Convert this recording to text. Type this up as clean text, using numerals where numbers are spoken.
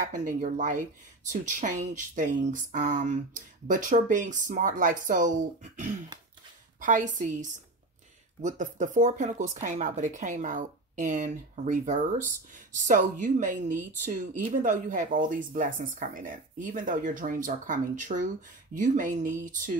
Happened in your life to change things. But you're being smart. Like, so Pisces, with the Four of Pentacles came out, but it came out in reverse. So you may need to, even though you have all these blessings coming in, even though your dreams are coming true, you may need to